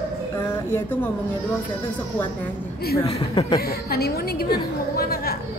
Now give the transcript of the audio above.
Ya itu ngomongnya doang, saya tuh sekuatnya aja. Berapa? Honeymoonnya gimana? Mau kemana, Kak?